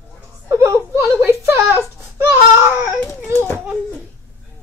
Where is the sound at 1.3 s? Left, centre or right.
Right.